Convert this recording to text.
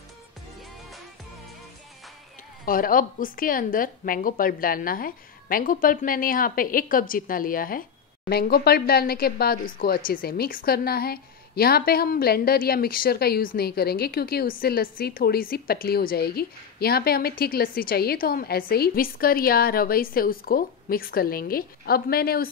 और अब उसके अंदर मैंगो पल्प डालना है। मैंगो पल्प मैंने यहाँ पे 1 कप जितना लिया है। मैंगो पल्प डालने के बाद उसको अच्छे से मिक्स करना है। यहाँ पे हम ब्लेंडर या मिक्सचर का यूज़ नहीं करेंगे क्योंकि उससे लस्सी थोड़ी सी पतली हो जाएगी। यहाँ पे हमें थिक लस्सी चाहिए तो हम ऐसे ही विस्कर या रवई से उसको मिक्स कर लेंगे। अब मैंने उस